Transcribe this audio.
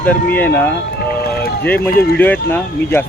तर मी आहे ना जे म्हणजे व्हिडिओ आहेत ना, मी जास्त.